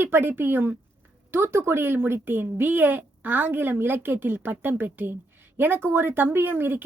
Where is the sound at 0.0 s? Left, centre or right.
Right.